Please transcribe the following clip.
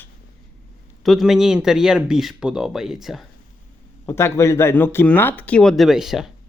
Тут мені інтер'єр більш подобається. Отак виглядає. Ну, кімнатки, от дивися.